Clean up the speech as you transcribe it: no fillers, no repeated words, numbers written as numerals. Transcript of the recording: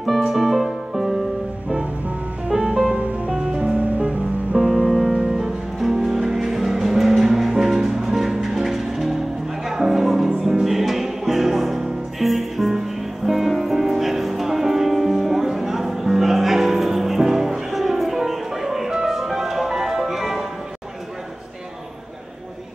I got four. Danny is the man. That is fine. Four's enough? Well, actually, we need one more, but we need it right now. Well, the other one, one of the redwood statue, you've got four of these.